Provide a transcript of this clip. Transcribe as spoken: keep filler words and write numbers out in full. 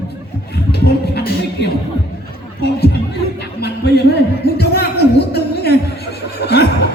ผมฉันไม่เกี่ยว ผมฉันไม่รู้จักมันไปยังไง มึงจะว่ากูหูตึงหรือไง ฮะ